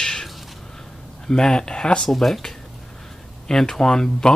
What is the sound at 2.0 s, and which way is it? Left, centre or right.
Speech, centre.